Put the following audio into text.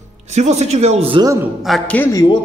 Se você estiver usando aquele outro